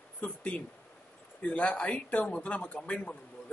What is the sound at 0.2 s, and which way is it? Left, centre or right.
A man's voice, centre.